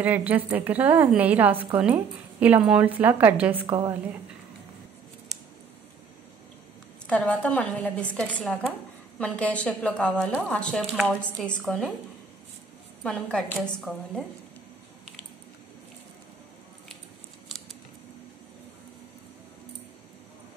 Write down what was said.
Edges దగ్గర నెయ్యి రాసుకొని ఇలా మోల్డ్స్లా కట్ చేసుకోవాలి. తర్వాత మనం ఇలా బిస్కెట్స్ లాగా మనకి ఏ షేప్లో కావాలో ఆ షేప్ మౌల్డ్స్ తీసుకొని మనం కట్ చేసుకోవాలి.